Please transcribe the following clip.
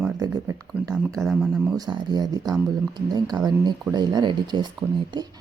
వారి దగ్గర పెట్టుకుంటాము కదా మనము శారీ అది తాంబూలం కింద. ఇంకా అవన్నీ కూడా ఇలా రెడీ చేసుకొని అయితే.